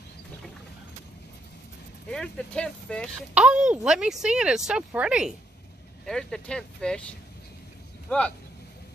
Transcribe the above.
Here's the 10th fish. Oh, let me see it. It's so pretty. There's the 10th fish. Look.